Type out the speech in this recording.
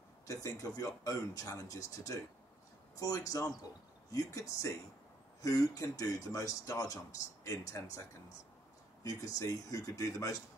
to think of your own challenges to do. For example, you could see who can do the most star jumps in 10 seconds. You could see who could do the most